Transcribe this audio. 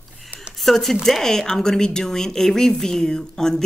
So today I'm going to be doing a review on